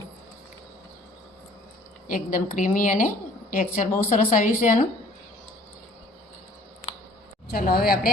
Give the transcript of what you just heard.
એકદમ ક્રીમી અને ટેક્સચર બહુ સરસ આવ્યું છે આનું. ચલો, હવે આપણે